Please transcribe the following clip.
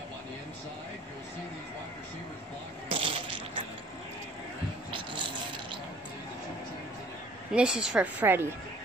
And this is for Freddy.